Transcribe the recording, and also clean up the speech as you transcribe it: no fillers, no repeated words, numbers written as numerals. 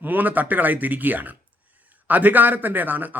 3 തട്ടുകളായി തിരിക്കുകയാണ്. അധികാരത്തിന്റെതാണ്.